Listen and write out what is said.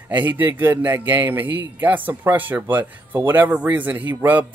And he did good in that game, and he got some pressure, but for whatever reason, he rubbed